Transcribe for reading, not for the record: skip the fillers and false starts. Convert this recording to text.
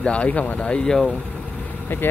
Đợi không à, đợi vô. Cái.